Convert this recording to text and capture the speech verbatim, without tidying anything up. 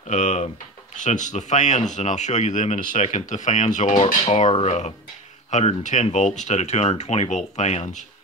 Uh, since the fans, and I'll show you them in a second, the fans are, are uh, hundred ten volt instead of two hundred twenty volt fans.